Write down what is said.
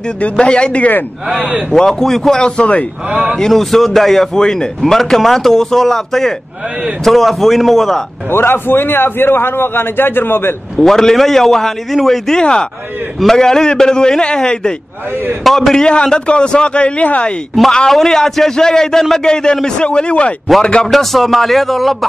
Dibadbaxii ay dhigeen waa kuwii ku codsaday inuu soo daayo Afweyne. Marka maanta wuu soo laabtaye, talow Afweyne ma wadaa? War Afweyne Afyar waxaan u aqaanay jaajar mobel. War limaya, waxaan idin weyddiihaa magaaladii Beledweyne ahayday oo beryahan dadkooda soo qaylihaayey, macaawinii aad sheesheegaydeen ma geydeen mise weli waay? War gabdho Soomaaliyeed oo la.